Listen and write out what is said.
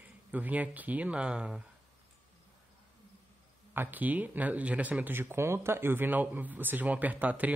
Eu vim aqui, né, gerenciamento de conta, eu vim vocês vão apertar triângulo.